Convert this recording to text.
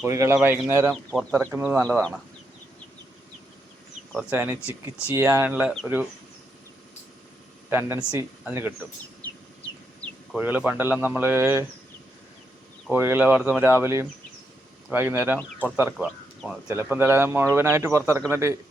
കോഴികളെ വൈകുന്നേരം പുറത്തിറക്കുന്നത് നല്ലതാണ്. കുറച്ച് അതിന് ചിക്കി ചെയ്യാനുള്ള ഒരു ടെൻഡൻസി അതിന് കിട്ടും. കോഴികൾ പണ്ടെല്ലാം നമ്മൾ കോഴികളെ വളർത്തുമ്പോൾ രാവിലെയും വൈകുന്നേരം പുറത്തിറക്കുക. ചിലപ്പം തന്നെ മുഴുവനായിട്ട് പുറത്തിറക്കുന്നിട്ട്.